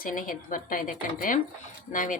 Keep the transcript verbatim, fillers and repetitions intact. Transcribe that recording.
ಎದ್ದು ಬರ್ತಾ ಇದೆ ಕಣ್ರಿ. ನಾವು.